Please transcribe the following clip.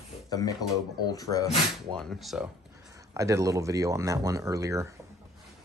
The Michelob Ultra one. So I did a little video on that one earlier.